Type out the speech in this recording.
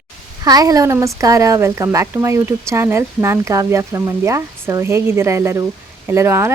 Hi, hello, ನಮಸ್ಕಾರ. Welcome back to my YouTube channel. ನಾನು ಕಾವ್ಯ from Mandya. So ಹೇಗಿದ್ದೀರಾ ಎಲ್ಲರೂ? ಎಲ್ಲರೂ?